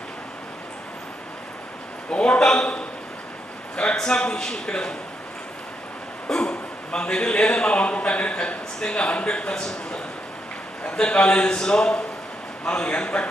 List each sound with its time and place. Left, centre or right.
2.0 s a man's voice: left
3.9 s a man's voice: centre
6.2 s speech: centre
10.8 s a man's voice: left